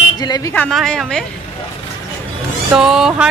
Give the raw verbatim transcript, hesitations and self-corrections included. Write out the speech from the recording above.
जलेबी खाना है हमें। तो हर।